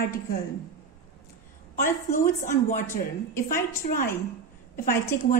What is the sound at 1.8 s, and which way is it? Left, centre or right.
Speech, left.